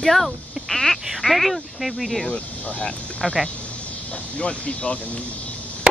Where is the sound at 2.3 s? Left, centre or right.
Left.